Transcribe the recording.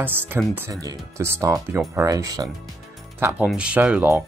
Press Continue to start the operation. Tap on Show Log.